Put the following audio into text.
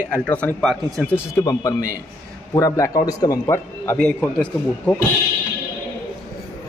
Ultrasonic parking sensor इसके bumper में है, पूरा ब्लैकआउट इसका बम्पर। अभी एक खोलते हैं इसके बूट को।